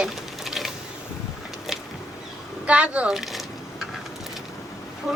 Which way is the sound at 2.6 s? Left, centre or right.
Centre.